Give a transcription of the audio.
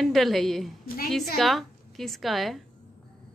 Mental है ये। किसका किसका है?